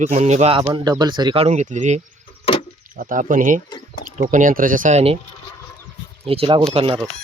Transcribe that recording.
म्हणून बा आपण डबल सरी काढून घेतलेली आहे. आता आपण हे टोकन यंत्राच्या सहाय्याने याची लागवड करणार आहोत.